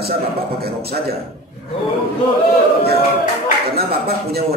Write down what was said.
Bapak pakai rok saja. Ya, karena Bapak punya.